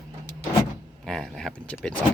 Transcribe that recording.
นะครับจะเป็น2